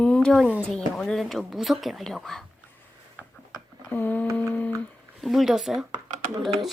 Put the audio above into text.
완전 인생이에요. 오늘은 좀 무섭게 가려고요. 물 넣었어요? 물 넣어야지.